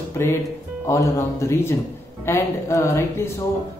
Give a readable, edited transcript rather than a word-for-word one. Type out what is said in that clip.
Spread all around the region, and rightly so.